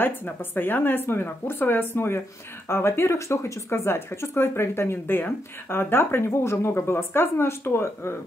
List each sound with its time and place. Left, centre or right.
0.0 s speech: left